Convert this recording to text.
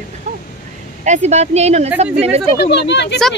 ऐसी बात नहीं है, इन्होंने सब ने मेरे को सब।